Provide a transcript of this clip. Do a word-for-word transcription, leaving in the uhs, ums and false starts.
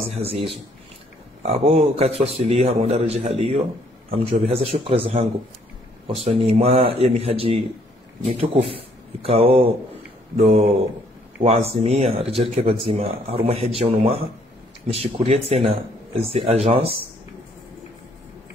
Hazizo abo katswasili harwa daraja haliyo amjobe haza shukra za hangu wasoni mwa ya mihaji mitukufu ikao do waazimia rijerke badzima haruma hejja uno mwaha. Nishukurie tena zi agence.